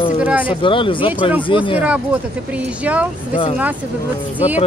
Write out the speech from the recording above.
Собирали за проведение. Вечером После работы ты приезжал с 18 до 20.